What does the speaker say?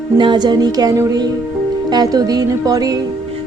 না জানি কেন রে এতদিন পরে।